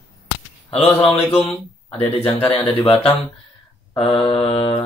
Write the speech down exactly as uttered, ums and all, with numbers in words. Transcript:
Halo, assalamualaikum adik-adik jangkar yang ada di Batam. Eh,